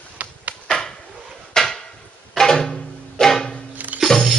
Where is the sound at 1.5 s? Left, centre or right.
Centre.